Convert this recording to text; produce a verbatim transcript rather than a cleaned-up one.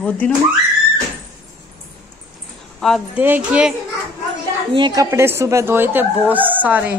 बहुत दिनों में। आप देखिए ये कपड़े सुबह धोए थे बहुत सारे।